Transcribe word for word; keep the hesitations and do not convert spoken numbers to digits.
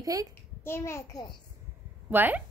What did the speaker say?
Pig? Give me a kiss. What?